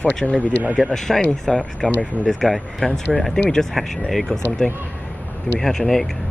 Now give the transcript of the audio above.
Fortunately, we did not get a shiny Skarmory from this guy. Transfer it. I think we just hatched an egg or something. Did we hatch an egg?